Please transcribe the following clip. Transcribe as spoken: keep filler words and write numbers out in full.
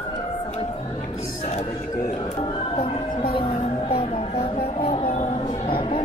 사바디크.